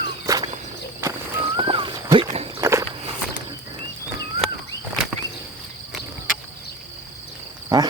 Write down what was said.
เฮ้ย อ่ะ